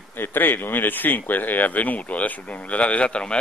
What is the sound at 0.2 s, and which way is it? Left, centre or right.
Speech, left.